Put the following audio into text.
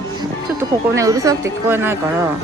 ちょっとここね、うるさくて聞こえないから。